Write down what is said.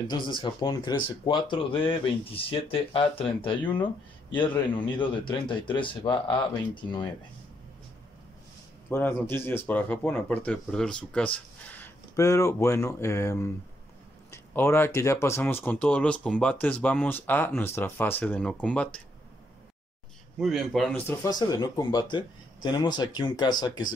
Entonces Japón crece 4 de 27 a 31 y el Reino Unido de 33 se va a 29. Buenas noticias para Japón, aparte de perder su casa. Pero bueno, ahora que ya pasamos con todos los combates, vamos a nuestra fase de no combate. Muy bien, para nuestra fase de no combate tenemos aquí un caza que